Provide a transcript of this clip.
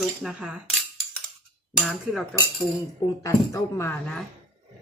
ซุปนะคะ น้ำที่เราจะปรุงแต่งต้มมานะ